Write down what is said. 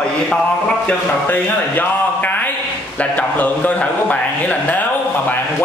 Bị to cái bắp chân đầu tiên đó là do cái là trọng lượng cơ thể của bạn, nghĩa là nếu mà bạn.